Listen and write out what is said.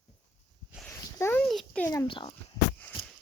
그다음 20대 남성.